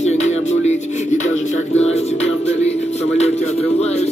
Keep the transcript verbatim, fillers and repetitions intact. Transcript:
Не обнулить. И даже когда от тебя вдали, в самолете отрываюсь.